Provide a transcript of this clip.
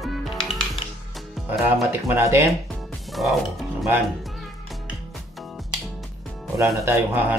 Para matikman natin. Wow, naman. Wala na tayong hahanap.